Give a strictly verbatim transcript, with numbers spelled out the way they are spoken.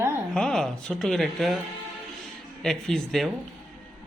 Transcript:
হ্যাঁ, ছোট্ট করে একটা এক পিস দেও।